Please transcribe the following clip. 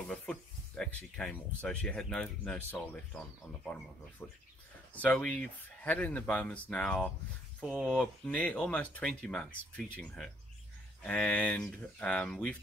Of her foot actually came off, so she had no sole left on the bottom of her foot. So we've had her in the Bomas now for almost 20 months treating her, and we've